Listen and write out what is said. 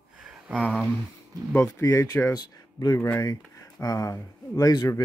Both VHS, Blu-ray, Laser.